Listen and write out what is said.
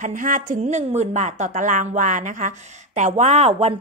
8,500 ถึง 10,000 บาทต่อตารางวานะคะ แต่ว่าวัน